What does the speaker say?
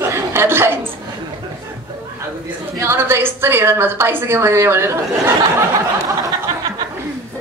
Headlines. यहाँ अनुप दाइ यस्तरी हेर्नु भएको छ, पाइसकेँ मैले भनेर।